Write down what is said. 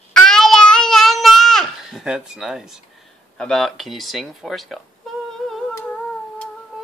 That's nice. How about, can you sing for us? Go.